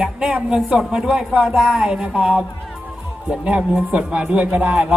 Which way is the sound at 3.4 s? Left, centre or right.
Centre.